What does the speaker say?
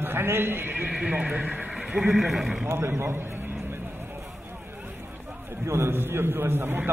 Fresnel qui a gagné le prix Nantais. Trop vieux pour moi, je ne me rappelle pas. Et puis on a aussi plus récemment.